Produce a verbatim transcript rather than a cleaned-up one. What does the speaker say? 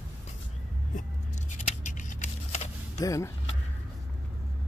Then.